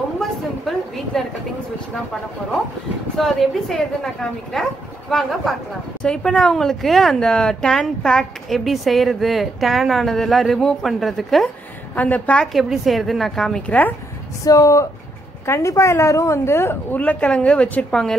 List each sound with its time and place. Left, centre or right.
0.2 s a sound: centre
3.2 s speech: centre
6.0 s speech: centre
11.9 s a woman's voice: left
12.5 s speech: centre
13.7 s a woman's voice: left
14.4 s speech: left
15.4 s a woman's voice: left
16.9 s a woman's voice: left